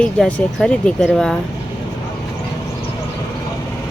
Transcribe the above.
જશે ખરીદી કરવા.